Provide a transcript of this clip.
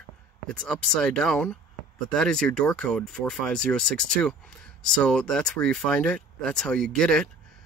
It's upside down, but that is your door code, 45062. So that's where you find it. That's how you get it.